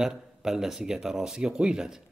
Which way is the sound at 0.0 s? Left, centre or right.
Centre.